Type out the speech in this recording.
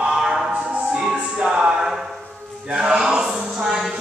Arms, see the sky, down. Maggie's trying to